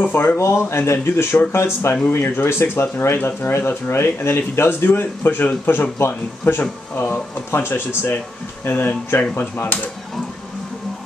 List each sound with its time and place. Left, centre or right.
0.0 s speech: left
0.4 s speech: left
1.5 s speech: left
2.2 s speech: left
3.2 s speech: left
3.5 s speech: left